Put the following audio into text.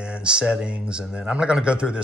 settings, and then I'm not going to go through this.